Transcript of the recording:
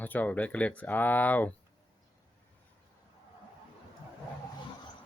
ชอบแบบใดก็เลือกเอา